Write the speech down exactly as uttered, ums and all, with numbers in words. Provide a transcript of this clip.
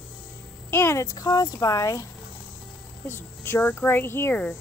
And it's caused by this jerk right here.